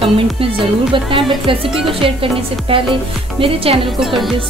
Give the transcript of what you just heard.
Comment में ज़रूर बताएं। बट रेसिपी को शेयर करने से पहले मेरे चैनल को कर दो।